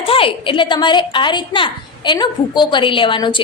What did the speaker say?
થાય એટલે તમારે આ રીતના એનો ભૂકો કરી લેવાનો છે.